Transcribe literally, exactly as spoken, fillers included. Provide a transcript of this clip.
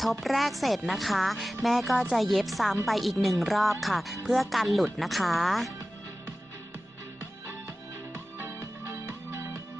ทบแรกเสร็จนะคะ แม่ก็จะเย็บซ้ำไปอีกหนึ่งรอบค่ะ เพื่อกันหลุดนะคะ